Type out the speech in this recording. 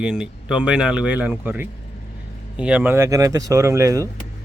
94,000 అనుకోర్రి. ఇక మన దగ్గర అయితే షోరూమ్ లేదు.